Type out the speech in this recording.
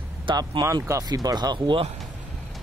तापमान काफ़ी बढ़ा हुआ।